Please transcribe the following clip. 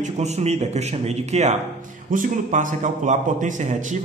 Consumida, que eu chamei de QA. O segundo passo é calcular a potência reativa.